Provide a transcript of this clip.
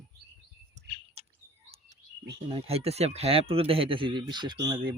দেখছেন, আমি খাইতেছি, খাই আপনাকে দেখাইতেছি যে বিশ্বাস করুন না যে।